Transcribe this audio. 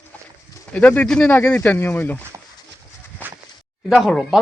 এটা 2-3 দিন আগে দিতা নিয়ম অইলো। কিতা করো?